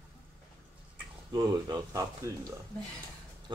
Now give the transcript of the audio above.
对，我要擦自己的。